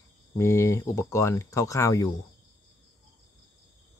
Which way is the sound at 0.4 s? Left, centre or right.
Centre.